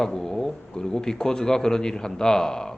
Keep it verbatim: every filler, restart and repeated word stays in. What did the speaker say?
하고 그리고 because가 그런 일을 한다.